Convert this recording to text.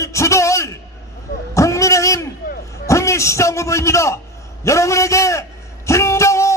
주도할 국민의힘 구미시장 후보입니다. 여러분에게 김장호.